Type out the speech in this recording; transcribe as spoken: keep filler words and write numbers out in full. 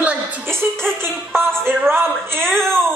Is he taking bath in rum? Ew!